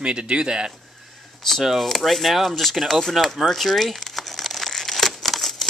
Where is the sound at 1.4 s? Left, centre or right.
Centre.